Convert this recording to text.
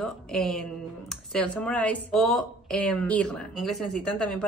En Seoul Samurais o en Irna. En inglés necesitan también.